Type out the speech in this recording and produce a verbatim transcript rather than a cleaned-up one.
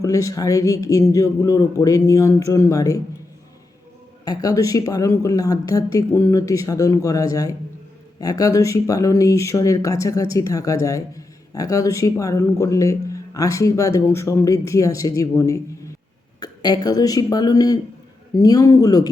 করলে শারীরিক ইন্দ্রিয়গুলোর ওপরে নিয়ন্ত্রণ বাড়ে। একাদশী পালন করলে আধ্যাত্মিক উন্নতি সাধন করা যায়। একাদশী পালনে ঈশ্বরের কাছাকাছি থাকা যায়। একাদশী পালন করলে আশীর্বাদ এবং সমৃদ্ধি আসে জীবনে। একাদশী পালনের নিয়মগুলো কী?